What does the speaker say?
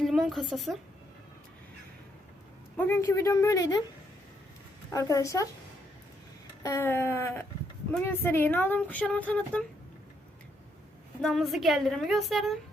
Limon kasası. Bugünkü videom böyleydi. Arkadaşlar. Bugün size yeni aldığım kuşlarımı tanıttım. Damızlık yerlerimi gösterdim.